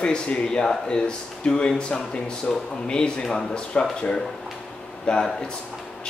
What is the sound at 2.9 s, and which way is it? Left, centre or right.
Speech, centre.